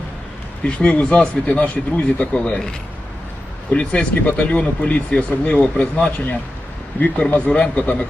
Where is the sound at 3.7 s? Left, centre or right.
Left.